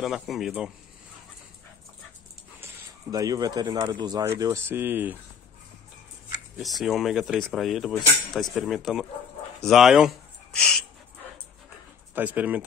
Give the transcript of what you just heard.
Na comida, ó. Daí o veterinário do Zion deu esse ômega 3 para ele. Eu vou estar experimentando. Zion. Tá experimentando.